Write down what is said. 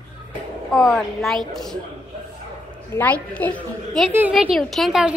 Or like this. This is video 10,000.